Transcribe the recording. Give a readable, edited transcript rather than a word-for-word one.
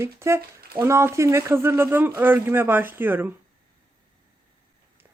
Birlikte 16 ilmek hazırladım. Örgüme başlıyorum.